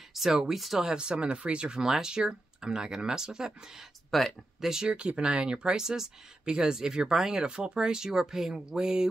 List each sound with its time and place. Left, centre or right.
0.1 s speech: centre
0.8 s speech: right
1.8 s speech: centre
4.1 s speech: centre
4.6 s speech: centre